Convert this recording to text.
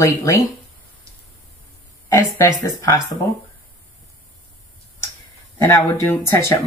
Completely, as best as possible. Then I will touch up